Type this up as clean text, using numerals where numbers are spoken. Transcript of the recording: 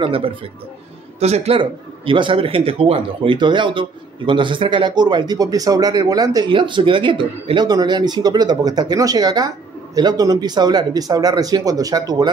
Anda perfecto. Entonces, claro, y vas a ver gente jugando jueguitos de auto, y cuando se acerca la curva, el tipo empieza a doblar el volante y el auto se queda quieto. El auto no le da ni cinco pelotas, porque hasta que no llega acá, el auto no empieza a doblar, empieza a doblar recién cuando ya tu volante.